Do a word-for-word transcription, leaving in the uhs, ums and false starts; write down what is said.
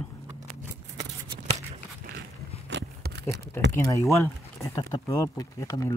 Esta otra esquina igual. Esta está peor porque esta ni la